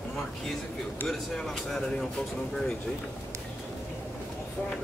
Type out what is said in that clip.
My kids, it feel good as hell outside of them posting them grades, G.